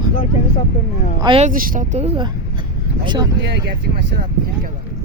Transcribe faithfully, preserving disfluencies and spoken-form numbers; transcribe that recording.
Lan kendisi attım ya. Ayaz işte atladı da. Şu an Niye gerçek maçtan attı keşke.